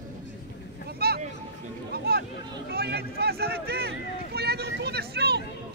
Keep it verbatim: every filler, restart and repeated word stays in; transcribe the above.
En bas, à droite, quand il y a une phase arrêtée, quand il y a une reconversion.